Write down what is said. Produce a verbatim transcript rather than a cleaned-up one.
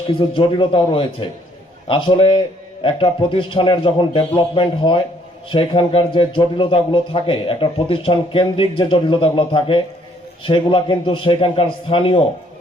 কিছু জটিলতাও রয়েছে। আসলে একটা প্রতিষ্ঠানের যখন ডেভেলপমেন্ট হয়, সেখানকার যে জটিলতাগুলো থাকে, একটা প্রতিষ্ঠান কেন্দ্রিক যে জটিলতাগুলো থাকে, সেগুলা কিন্তু সেখানকার স্থানীয়।